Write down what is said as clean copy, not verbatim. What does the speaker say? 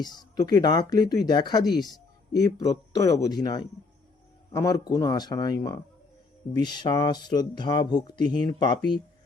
তোকে ডাকলে তুই দেখা দিস, এ প্রত্যয় অবধি নাই। আমার কোনো আশা নাই মা। বিশ্বাস শ্রদ্ধা ভক্তিহীন পাপী।